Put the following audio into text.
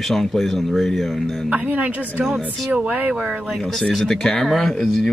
Your song plays on the radio, and then I mean, I just don't see a way where, like, this say, is it the camera? Is you